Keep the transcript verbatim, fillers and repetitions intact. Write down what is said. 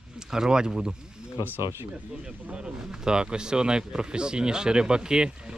Рвать буду. Красавчик. Так, ось це найпрофесійніші рибаки.